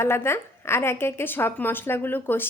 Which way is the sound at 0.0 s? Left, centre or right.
Left.